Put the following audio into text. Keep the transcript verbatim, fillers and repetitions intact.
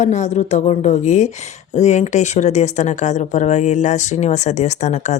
ಆದರೂ ತಗೊಂಡೋಗಿ ವೆಂಕಟೇಶ್ವರ ದೇವಸ್ಥಾನಕ್ಕಾದರೂ ಪರವಾಗಿಲ್ಲ, ಶ್ರೀನಿವಾಸ ದೇವಸ್ಥಾನಕ್ಕಾದರೂ.